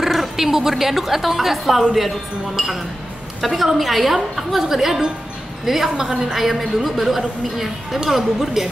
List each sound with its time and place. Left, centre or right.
0.0 s a woman's voice: centre
6.3 s a woman's voice: centre